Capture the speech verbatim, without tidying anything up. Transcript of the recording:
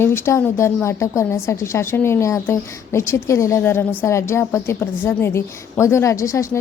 निविष्ठा अनुदान वाटप करण्यासाठी शासन निर्णयात निश्चित केलेल्या दरानुसार राज्य आपत्ती प्रतिसाद निधी मधून राज्य शासनाच्या.